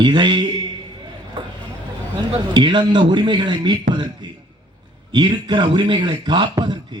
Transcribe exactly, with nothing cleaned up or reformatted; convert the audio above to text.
இதை இழந்த உரிமைகளை மீட்பதற்கு, இருக்கிற உரிமைகளை காப்பதற்கு.